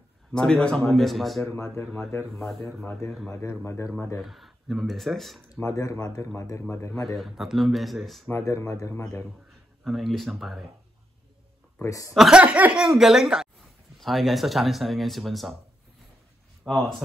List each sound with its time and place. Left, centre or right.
0.3 s a man's voice: centre
3.3 s speech: left
4.2 s speech: centre
5.6 s speech: left
7.2 s speech: centre
8.3 s speech: left
8.9 s speech: left
9.8 s speech: centre
11.8 s speech: left
12.3 s speech: centre
12.7 s speech: centre
16.6 s speech: centre